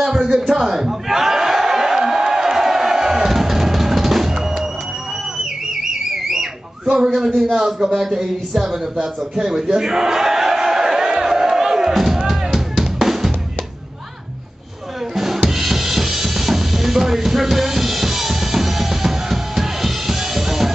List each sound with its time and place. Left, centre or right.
0.0 s a sound: centre
7.2 s a man's voice: centre
11.9 s music: centre
15.1 s drum kit: centre